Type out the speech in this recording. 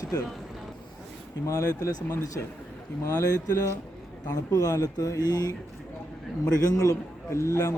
ഹിമാലയത്തിലെ സംബന്ധിച്ച് ഹിമാലയത്തിൽ തണുപ്പ് കാലത്ത് ഈ മൃഗങ്ങളും എല്ലാം.